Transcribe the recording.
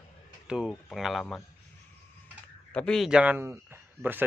Itu pengalaman. Tapi jangan bersedih.